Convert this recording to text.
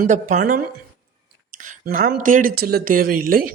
அந்த பணம் நாம் தேடிச் செல்ல தேவையில்லை.